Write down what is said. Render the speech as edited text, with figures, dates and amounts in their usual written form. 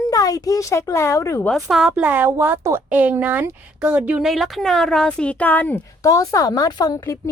ใดที่เช็คแล้วหรือว่าทราบแล้วว่าตัวเองนั้นเกิดอยู่ในลัคนาราศีกันย์ ก็สามารถฟังคลิป